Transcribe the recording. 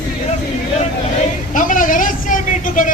தமிழக அரசு மீட்டுக் கொடு.